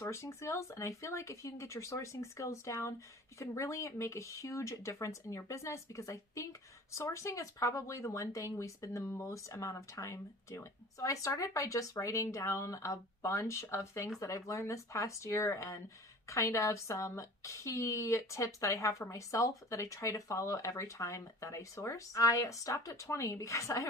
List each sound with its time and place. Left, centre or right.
0.0 s speech: left